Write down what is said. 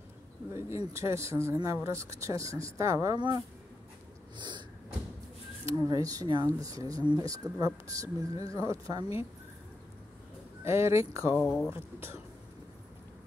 За един чесън, за една връзка чесън става, ама вече няма да слизам. Днеска два пъти съм излизала, това ми е рекорд.